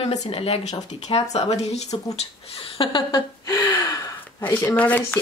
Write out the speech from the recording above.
Bin ein bisschen allergisch auf die Kerze, aber die riecht so gut. Weil ich immer, wenn ich die